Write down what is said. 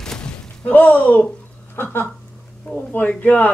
Oh! Oh my god.